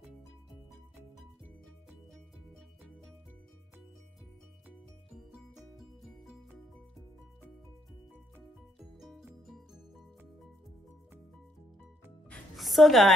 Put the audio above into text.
So guys,